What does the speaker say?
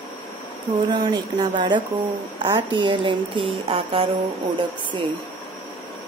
ધોરણ 1ના બાળકો આ ટીએલએમથી આકારો ઓળખશે.